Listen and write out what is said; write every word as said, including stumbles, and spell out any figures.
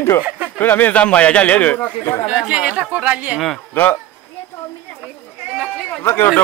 တို့တို့မင်းစမ်းမာရကြလေတို့ ကေတာကိုရာလီ တော့ သက